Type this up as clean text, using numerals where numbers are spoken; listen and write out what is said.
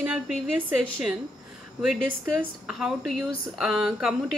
In our previous session, we discussed how to use commutative.